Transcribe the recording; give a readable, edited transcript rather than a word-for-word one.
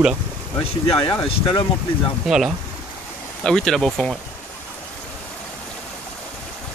Là. Ouais, je suis derrière, là, je talonne entre les arbres. Voilà. Ah oui, t'es là-bas au fond, ouais.